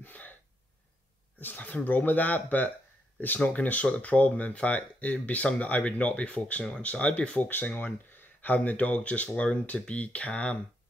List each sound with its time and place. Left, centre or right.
0.0 s gasp: left
1.4 s speech: left
7.4 s speech: left